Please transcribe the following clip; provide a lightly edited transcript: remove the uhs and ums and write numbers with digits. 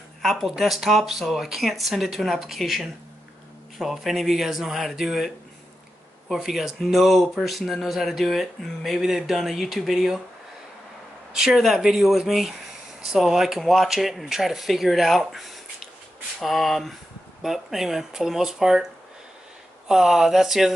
Apple desktop, so I can't send it to an application. So if any of you guys know how to do it, or if you guys know a person that knows how to do it, maybe they've done a YouTube video, share that video with me so I can watch it and try to figure it out. But anyway, for the most part, that's the other